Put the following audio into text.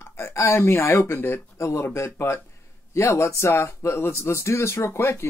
I mean, I opened it a little bit, but yeah, let's do this real quick.